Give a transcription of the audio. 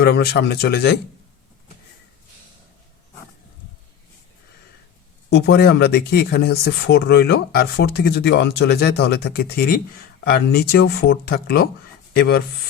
এবার আমরা সামনে চলে যাই। উপরে আমরা দেখি এখানে হচ্ছে 4 রইল, আর 4 থেকে যদি 1 চলে যায় তাহলে থাকে 3, আর নিচেও 4 থাকলো। এবার